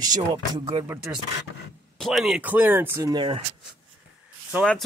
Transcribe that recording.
Show up too good, but there's plenty of clearance in there. So that's